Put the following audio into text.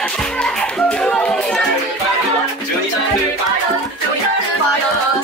Fire.